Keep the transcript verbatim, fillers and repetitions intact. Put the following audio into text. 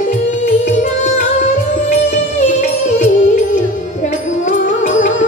प्रभु.